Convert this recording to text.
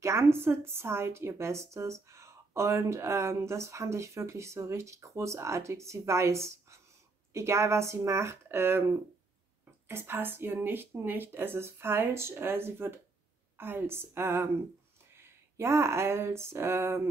Ganze Zeit ihr Bestes. Und das fand ich wirklich so richtig großartig. Sie weiß, egal was sie macht, es passt ihr nicht, es ist falsch. Sie wird als